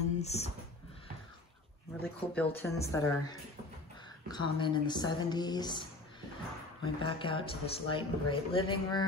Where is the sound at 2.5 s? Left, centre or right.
Centre.